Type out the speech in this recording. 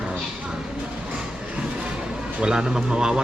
Wala namang mawawala.